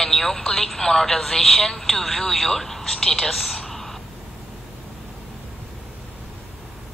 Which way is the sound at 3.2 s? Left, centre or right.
Centre.